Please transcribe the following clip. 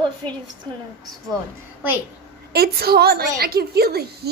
Afraid if it's gonna explode. Wait. It's hot. Like, I can feel the heat.